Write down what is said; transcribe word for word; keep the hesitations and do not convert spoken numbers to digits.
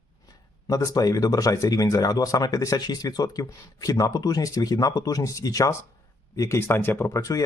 На дисплеї відображається рівень заряду, а саме п'ятдесят шість відсотків, вхідна потужність, вихідна потужність і час, який станція пропрацює.